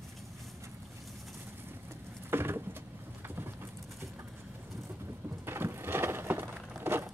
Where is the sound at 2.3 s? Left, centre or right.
Right.